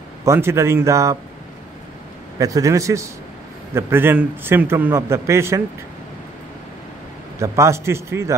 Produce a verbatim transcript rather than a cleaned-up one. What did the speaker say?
Considering the pathogenesis, the present symptom of the patient, the past history, the